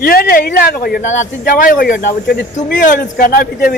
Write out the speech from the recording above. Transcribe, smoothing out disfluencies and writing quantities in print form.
ইয়ে রে, ইলান কইও না, নাতির জামাই কইও না, বুঝছো নি? তুমিও রুস্কানার পিছে।